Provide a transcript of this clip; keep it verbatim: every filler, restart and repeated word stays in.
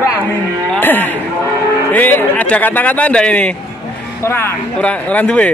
Ini ada kata-kata ndak ini? Orang. Orang orang duwe.